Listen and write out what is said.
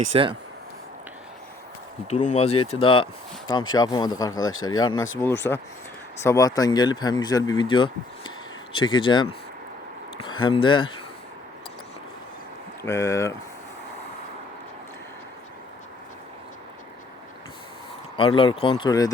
Neyse. Durum vaziyeti daha tam şey yapamadık arkadaşlar. Yarın nasip olursa sabahtan gelip hem güzel bir video çekeceğim hem de arıları kontrol edip.